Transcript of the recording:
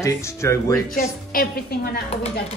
Ditched Joe Wicks. Just everything went out the window.